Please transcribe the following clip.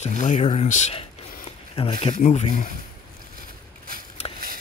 And layers, and I kept moving.